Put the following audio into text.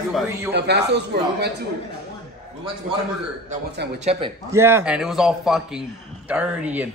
El Paso's where we went to Whataburger that one time with Chepe. Yeah. And it was all fucking dirty and